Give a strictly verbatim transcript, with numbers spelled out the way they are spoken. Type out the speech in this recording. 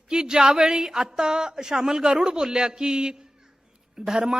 की ज्यावेळी आता श्यामल गरुड बोलल्या की धर्मा.